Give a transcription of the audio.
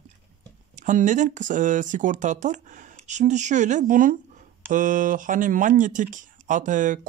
Hani neden sigorta atar? Şimdi şöyle, bunun hani manyetik.